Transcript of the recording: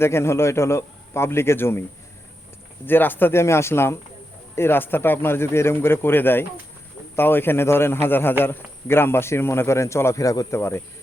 দেখেন হলো এটা হলো পাবলিকের জমি। যে রাস্তা দিয়ে আমি আসলাম, এই রাস্তাটা আপনার যদি এরকম করে করে দেয়, তাও এখানে ধরেন হাজার হাজার গ্রামবাসীর মনে করেন চলাফেরা করতে পারে।